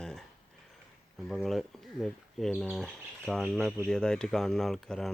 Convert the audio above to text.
അപ്പോൾ നിങ്ങൾ പിന്നെ പുതിയതായിട്ട് കാണുന്ന ആൾക്കാരാണ്.